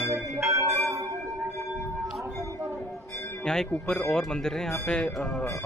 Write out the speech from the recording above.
यहाँ एक ऊपर और मंदिर है, यहाँ पे।